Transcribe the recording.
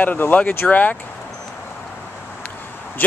Added a luggage rack.